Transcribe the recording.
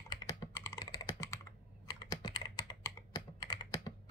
(no speech)